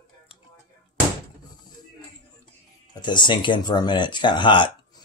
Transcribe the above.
Let that sink in for a minute. It's kind of hot.